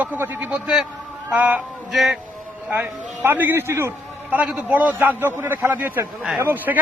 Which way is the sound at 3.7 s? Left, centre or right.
Right.